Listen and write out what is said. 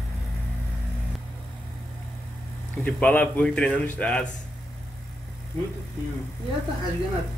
De Paula Burger treinando os traços. Muito fino. E ela tá rasgando a